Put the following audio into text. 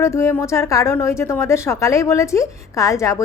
ধুয়ে মোছার কারণ ওই যে তোমাদের সকালেই বলেছি, কাল যাবো।